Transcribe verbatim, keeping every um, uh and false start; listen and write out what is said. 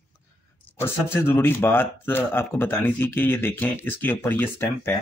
और सबसे ज़रूरी बात आपको बतानी थी कि ये देखें, इसके ऊपर ये स्टैंप है।